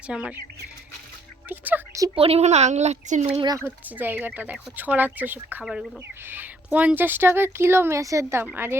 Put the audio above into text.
আমার দেখছো কি পরিমাণ আংলাচ্ছে, নোংরা হচ্ছে জায়গাটা, দেখো ছড়াচ্ছে সব খাবারগুলো। 50 টাকা কিলো ম্যাসের দাম, আর।